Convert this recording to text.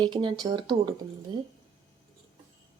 ഞാൻ ചേർത്ത് കൊടുക്കുന്നത്.